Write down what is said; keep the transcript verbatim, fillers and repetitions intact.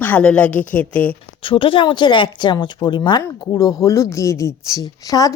ভালো লাগে খেতে। ছোট চামচের এক চামচ পরিমাণ গুঁড়ো হলুদ দিয়ে দিচ্ছি। স্বাদ।